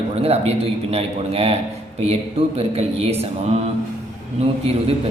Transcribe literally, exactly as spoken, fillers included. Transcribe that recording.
போடுங்க, இதை அப்படியே தூக்கி பின்னாடி போடுங்க. இப்போ எட்டு பெருக்கல் ஏ சமம் நூற்றி இருபது.